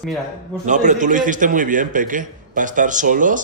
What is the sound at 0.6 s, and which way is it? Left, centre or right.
Speech, right.